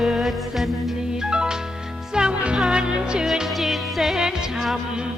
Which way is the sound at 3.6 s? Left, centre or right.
Centre.